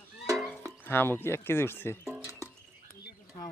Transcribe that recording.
হ্যাঁ, মুখি 1 কেজি উঠছে।